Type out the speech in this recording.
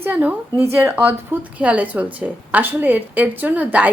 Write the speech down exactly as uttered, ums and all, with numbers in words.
যেন নিজের অদ্ভুত খেয়ালে চলছে। আসলে এর জন্য দায়ী।